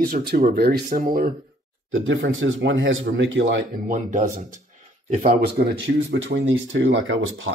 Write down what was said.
These two are very similar. The difference is one has vermiculite and one doesn't. If I was going to choose between these two, like I was pot